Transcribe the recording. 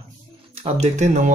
अब देखते हैं नौवां।